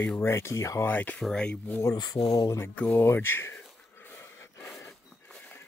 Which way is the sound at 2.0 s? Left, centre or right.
Left.